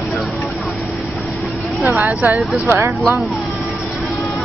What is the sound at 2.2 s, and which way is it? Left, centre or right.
Speech, right.